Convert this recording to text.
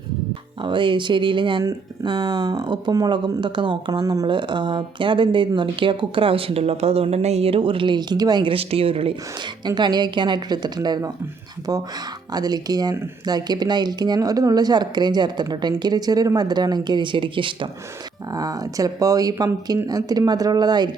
അപ്പോൾ എരിശ്ശേരിയിൽ ഞാൻ ഉപ്പും മുളകും ഇതൊക്കെ നോക്കണം നമ്മൾ. ഞാനതെന്ത് ചെയ്തെന്നു, എനിക്ക് ആ കുക്കർ ആവശ്യമുണ്ടല്ലോ. അപ്പോൾ അതുകൊണ്ട് തന്നെ ഈ ഒരു ഉരുളിയിലേക്ക് എനിക്ക് ഭയങ്കര ഇഷ്ടം ഈ ഉരുളി ഞാൻ കണി വയ്ക്കാനായിട്ട് എടുത്തിട്ടുണ്ടായിരുന്നു. അപ്പോൾ അതിലേക്ക് ഞാൻ ഇതാക്കി. പിന്നെ അതിലേക്ക് ഞാൻ ഒരു നുള്ളു ശർക്കരയും ചേർത്തിട്ടുണ്ട് കേട്ടോ. എനിക്കൊരു ചെറിയൊരു മധുരമാണ് എനിക്ക് ശരിക്കും ഇഷ്ടം. ചിലപ്പോൾ ഈ പംകിൻ ഇത്തിരി മധുരമുള്ളതായിരിക്കും.